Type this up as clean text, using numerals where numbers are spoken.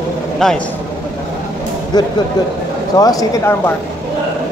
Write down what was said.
Nice. Good, good, good. So, seated armbar.